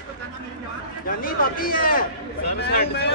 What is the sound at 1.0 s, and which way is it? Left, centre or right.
A man's voice, left.